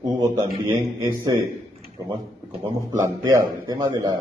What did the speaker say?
Hubo también ese, como hemos planteado, el tema de la